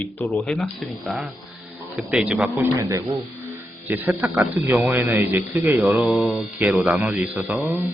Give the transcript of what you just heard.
있도록 해놨으니까 그때 이제 바꾸시면 되고, 이제 세탁 같은 경우에는 이제 크게 여러 개로 나눠져 있어서.